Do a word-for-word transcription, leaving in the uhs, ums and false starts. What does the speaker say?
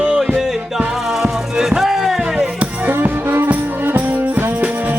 Mojej damy. Hej!